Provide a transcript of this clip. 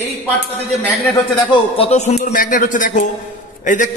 এই পার্টটাতে যে ম্যাগনেট হচ্ছে দেখো, কত সুন্দর ম্যাগনেট হচ্ছে দেখো, এই দেখতে।